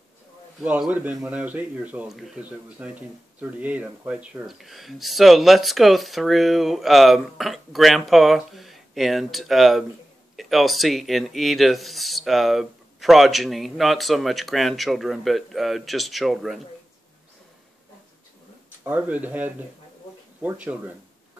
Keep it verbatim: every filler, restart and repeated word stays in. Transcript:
Well, it would have been when I was eight years old because it was nineteen thirty-eight, I'm quite sure. So let's go through um, Grandpa and um, Elsie and Edith's uh, progeny, not so much grandchildren, but uh, just children. Arvid had four children.